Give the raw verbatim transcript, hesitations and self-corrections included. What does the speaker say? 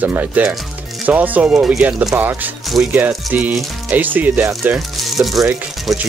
Right there. So also what we get in the box, we get the A C adapter, the brick, which you